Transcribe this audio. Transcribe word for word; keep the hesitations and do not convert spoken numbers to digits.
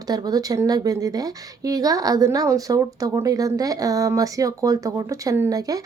ನೋಡ್ತಾ ಇರ್ಬೋದು, ಚೆನ್ನಾಗಿ ಬೆಂದಿದೆ. ಈಗ ಅದನ್ನು ಒಂದು ಸೌಟು ತೊಗೊಂಡು, ಇಲ್ಲಾಂದರೆ ಮಸಿಯೋ ಕೋಲು ತೊಗೊಂಡು ಚೆನ್ನಾಗಿ.